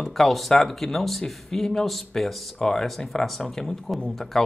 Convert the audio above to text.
Calçado que não se firme aos pés. Ó, essa infração aqui é muito comum, tá?